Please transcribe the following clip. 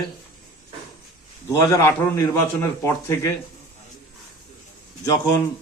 2018 নির্বাচনের পর থেকে যখন